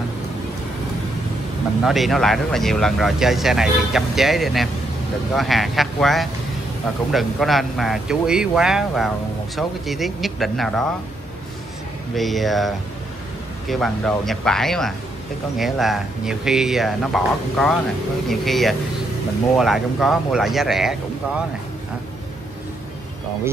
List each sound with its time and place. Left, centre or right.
1.8 s speech: centre
12.2 s speech: centre